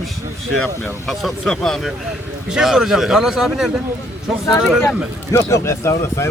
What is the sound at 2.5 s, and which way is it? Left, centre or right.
Speech, centre.